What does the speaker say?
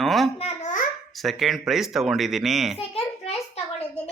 ನಾನು second prize ತಗೊಂಡಿದ್ದೀನಿ. Second prize ತಗೊಂಡಿದ್ದೀನಿ.